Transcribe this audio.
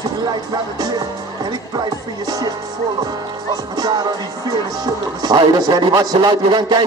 Je leidt naar het licht en ik blijf in je zicht volgen. Als we daar arriveren, zullen we Hij, dat is ready, wat ze luidt. We gaan kijken.